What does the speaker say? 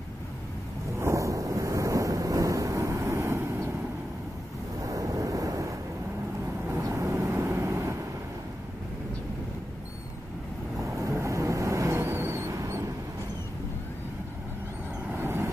(no speech)